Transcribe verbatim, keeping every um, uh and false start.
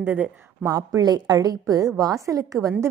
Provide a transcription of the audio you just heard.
மாப்பிள்ளை அழைப்பு வாசலுக்கு வந்து.